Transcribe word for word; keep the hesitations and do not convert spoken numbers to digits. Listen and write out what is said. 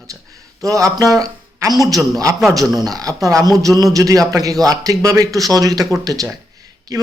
আচ্ছা, তো আপনার আম্মুর জন্য, আপনার জন্য না, আপনার আম্মুর জন্য যদি আপনাকে কেউ আর্থিকভাবে একটু সহযোগিতা করতে চায়।